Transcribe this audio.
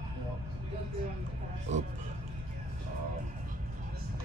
Up.